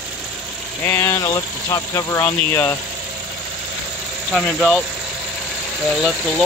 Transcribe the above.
And I left the top cover on the timing belt. I left the